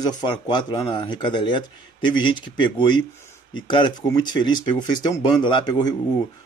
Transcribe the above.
Of War 4 lá na Ricardo Eletro. Teve gente que pegou aí e, cara, ficou muito feliz. Pegou, fez até um bando lá, pegou o,